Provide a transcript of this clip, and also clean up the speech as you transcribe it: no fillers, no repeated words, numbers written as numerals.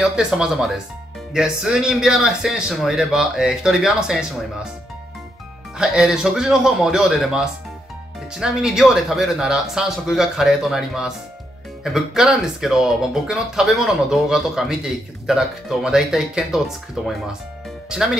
よって様々です。で、数人部屋の選手もいれば、1人部屋の選手もいます。はい、で食事の方も寮で出ます。ちなみに寮で食べるなら3食がカレーとなります。物価なんですけど、僕の食べ物の動画とか見ていただくと、大体見当つくと思います。ちなみに。